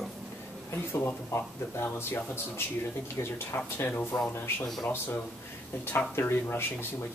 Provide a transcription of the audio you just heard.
How do you feel about the balance the offensive achieved? I think you guys are top 10 overall nationally, but also like top 30 in rushing. Seem like